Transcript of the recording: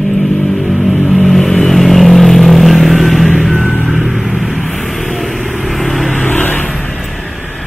(no speech)